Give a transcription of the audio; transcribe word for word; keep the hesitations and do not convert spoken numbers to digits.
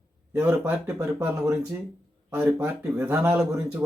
ఎవరి పార్టీ పరిపాలన గురించి, వారి పార్టీ విధానాల గురించి.